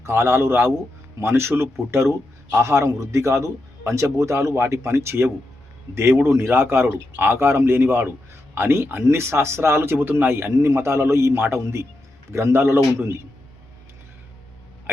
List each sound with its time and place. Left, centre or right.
0.0 s a man's voice: right